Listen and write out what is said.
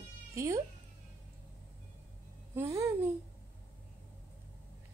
Diu? Mami.